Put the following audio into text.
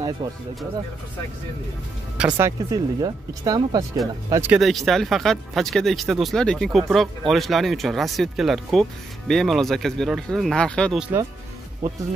Aytyapsiz aka. 48 50. 48 50 a? Ikkitami pachkada? Pachkada ikkitalik, faqat pachkada ikkita do'stlar, lekin ko'proq olishlaring uchun расцветка lar ko'p, bemalol заказ bera olasizlar. Narxi do'stlar 30.